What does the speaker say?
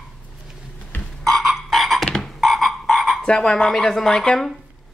Is that why mommy doesn't like him?